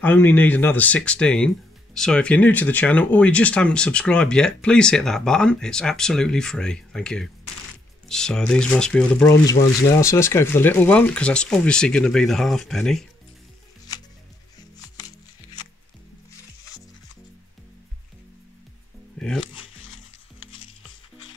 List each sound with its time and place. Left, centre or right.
0.0 s speech: centre
19.1 s music: centre
19.8 s music: left